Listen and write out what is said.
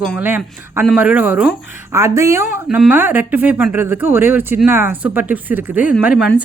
வச்சுக்கோங்களேன், அந்த மாதிரி கூட வரும். அதையும் நம்ம ரெக்டிஃபை பண்ணுறதுக்கு ஒரே ஒரு சின்ன சூப்பர் டிப்ஸ் இருக்குது. இந்த மாதிரி மண்.